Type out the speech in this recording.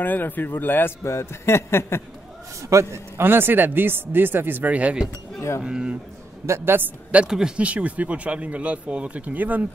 On it if it would last, but But honestly, that this stuff is very heavy. Yeah. That could be an issue with people traveling a lot for overclocking. Even